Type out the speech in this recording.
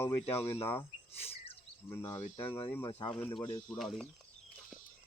పెట్టాము నిన్న పెట్టాం కానీ మరి చేపలు ఎందుకు పడే చూడాలి.